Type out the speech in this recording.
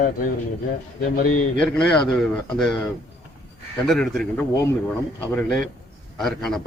டிரைவர்களுக்கு அதே மாதிரி ஏற்கனவே அது அந்த டெண்டர் எடுத்திருக்கின்ற ஓம் நிறுவனம் அவர்களே அதற்கான.